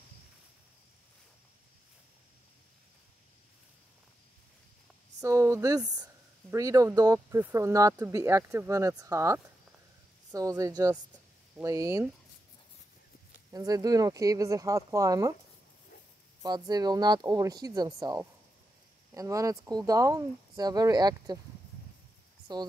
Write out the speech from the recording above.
So this breed of dog prefer not to be active when it's hot, so they just lay in, and they're doing okay with the hot climate, but they will not overheat themselves. And when it's cooled down, they are very active. So